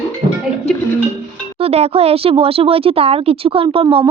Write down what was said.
তো দেখো এসে বসে পড়েছি, তার কিছুক্ষণ পর মোমো।